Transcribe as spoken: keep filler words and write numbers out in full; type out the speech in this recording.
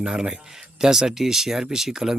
नाही. त्यासाठी C R P C कलम.